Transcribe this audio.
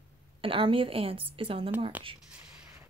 An army of ants is on the march.